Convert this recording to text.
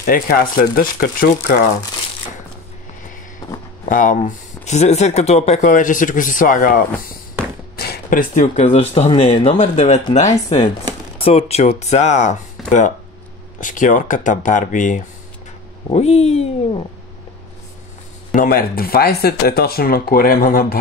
Еха, следъш качулка. След като опекла вече всичко си слага престилка, защо не? Номер 19 са очилца за шкиорката Барби. Уи! Номер 20 е точно на корема на